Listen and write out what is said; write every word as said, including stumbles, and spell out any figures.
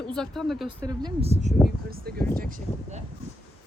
Uzaktan da gösterebilir misin? Şöyle yukarısı da görecek şekilde.